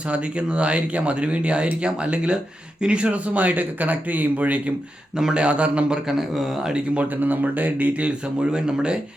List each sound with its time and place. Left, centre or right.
0.1 s speech: right
6.1 s speech: centre
6.7 s speech: right
8.4 s speech: centre